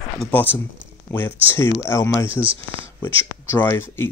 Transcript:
At the bottom we have two L motors which drive each